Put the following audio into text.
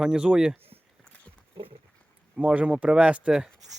Організує. Можемо привезти.